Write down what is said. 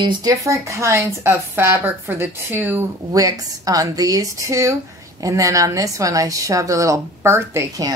Use different kinds of fabric for the two wicks on these two, and then on this one I shoved a little birthday candle.